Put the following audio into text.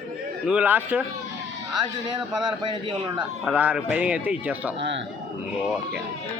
నువ్వు లాస్ట్? నేను 16 పైన తీయాలండా. 16 పైన అయితే ఇచ్చేస్తావు. ఓకే.